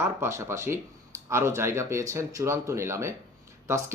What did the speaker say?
পাশাপাশি আরও জায়গা পেয়েছেন চূড়ান্ত নিলামে।